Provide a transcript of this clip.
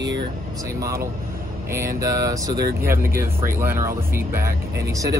Year, same model. And so they're having to give Freightliner all the feedback. And he said it